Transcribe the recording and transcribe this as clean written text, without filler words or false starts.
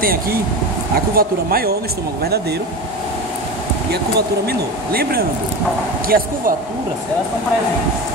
Tem aqui a curvatura maior no estômago verdadeiro e a curvatura menor. Lembrando que as curvaturas, elas estão presentes.